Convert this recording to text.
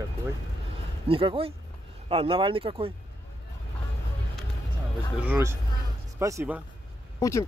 Какой? Никакой? А Навальный какой? Воздержусь. Спасибо. Путин.